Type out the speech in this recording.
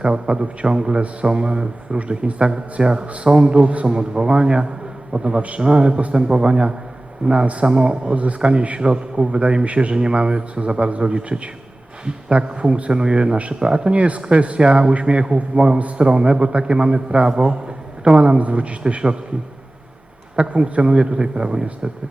Odpadów ciągle są w różnych instancjach sądów, są odwołania, od nowa wszczynamy postępowania. Na samo odzyskanie środków wydaje mi się, że nie mamy co za bardzo liczyć. Tak funkcjonuje nasze prawo. A to nie jest kwestia uśmiechu w moją stronę, bo takie mamy prawo. Kto ma nam zwrócić te środki? Tak funkcjonuje tutaj prawo niestety.